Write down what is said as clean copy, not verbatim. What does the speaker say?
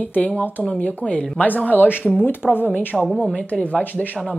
Ter uma autonomia com ele. Mas é um relógio que muito provavelmente em algum momento ele vai te deixar na